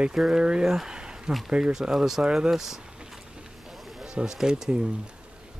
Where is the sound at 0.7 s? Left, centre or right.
Centre.